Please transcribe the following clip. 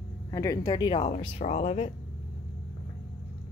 $130 for all of it.